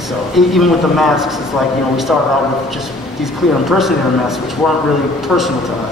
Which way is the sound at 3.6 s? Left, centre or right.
Centre.